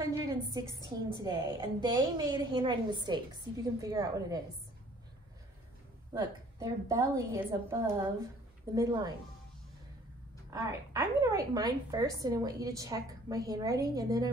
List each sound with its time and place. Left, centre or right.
0.0 s a sound: centre
0.7 s a woman's voice: centre
1.2 s a woman's voice: centre
6.1 s a woman's voice: centre
10.5 s a woman's voice: centre